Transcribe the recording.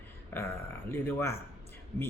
เรียกได้ว่ามี